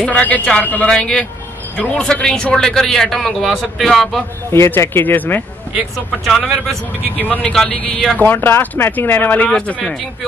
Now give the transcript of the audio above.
इस तरह के 4 कलर आएंगे, जरूर स्क्रीनशॉट लेकर ये आइटम मंगवा सकते हो आप। ये चेक कीजिए, इसमें 195 रुपए सूट की कीमत निकाली गई है। कॉन्ट्रास्ट मैचिंग रहने वाली है इसमें। मैचिंग।